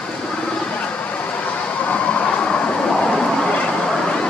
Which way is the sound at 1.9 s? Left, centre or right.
Left.